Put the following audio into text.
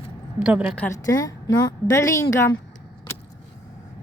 Dobre karty. No, Bellingham.